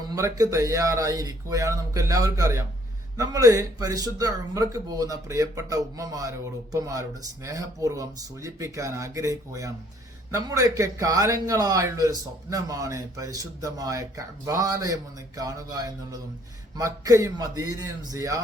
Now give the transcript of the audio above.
ഉംറക്ക് തയ്യാറായി ഇരിക്കുകയാണ്. നമുക്ക് എല്ലാവർക്കും അറിയാം. നമ്മൾ പരിശുദ്ധ ഉംറക്ക് പോകുന്ന പ്രിയപ്പെട്ട ഉമ്മമാരോട് ഉപ്പമാരോട് സ്നേഹപൂർവ്വം സൂചിപ്പിക്കാൻ ആഗ്രഹിക്കുകയാണ്. നമ്മുടെയൊക്കെ കാലങ്ങളായുള്ള ഒരു സ്വപ്നമാണ് പരിശുദ്ധമായ കഅബാലയം ഒന്ന് കാണുക എന്നുള്ളതും മക്കയും മദീനയും.